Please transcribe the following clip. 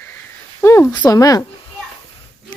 สวยมาก